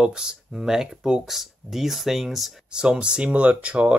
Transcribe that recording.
MacBooks, these things, some similar charge.